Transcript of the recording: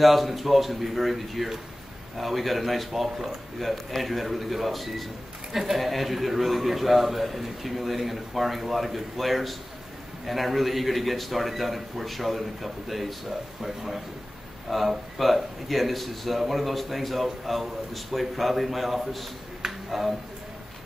2012 is going to be a very good year. We got a nice ball club. Andrew had a really good offseason. Andrew did a really good job in accumulating and acquiring a lot of good players. And I'm really eager to get started down in Port Charlotte in a couple of days, quite frankly. But again, this is one of those things I'll display proudly in my office.